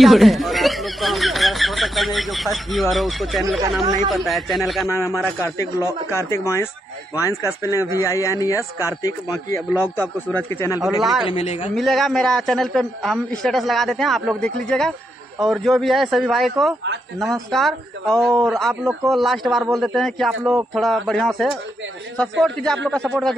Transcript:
और आप लोग को हम अगर हो सकता है मेरे जो फर्स्ट व्यूअर हो उसको चैनल का नाम नहीं पता है। चैनल का नाम है हमारा कार्तिक वाइन्स। वाइन्स का spelling VINES Kartik. बाकी ब्लॉग तो आपको सूरज के चैनल पर देखने के लिए मिलेगा। मेरा चैनल पे हम स्टेटस लगा देते हैं, आप लोग देख लीजिएगा। और जो भी है सभी भाई को नमस्कार। और आप लोग को लास्ट बार बोल देते हैं कि आप लोग थोड़ा बढ़िया से सपोर्ट कीजिए, आप लोग का सपोर्ट का।